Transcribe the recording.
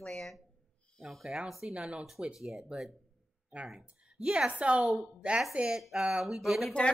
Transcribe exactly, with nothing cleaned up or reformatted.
Land. Okay, I don't see nothing on Twitch yet, but all right. Yeah, so that's it. Uh, we did But we the.